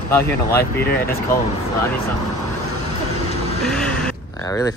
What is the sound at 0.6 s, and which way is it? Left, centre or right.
Speech, left.